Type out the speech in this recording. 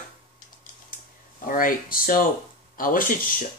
Alright, so I wish it.